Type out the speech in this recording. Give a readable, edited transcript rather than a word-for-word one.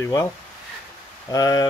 Well.